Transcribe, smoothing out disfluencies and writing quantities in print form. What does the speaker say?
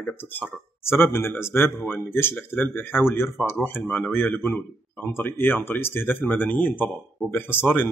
بتتحرك. سبب من الأسباب هو أن جيش الاحتلال بيحاول يرفع الروح المعنوية لجنوده عن طريق إيه؟ عن طريق استهداف المدنيين طبعا، وبحصار.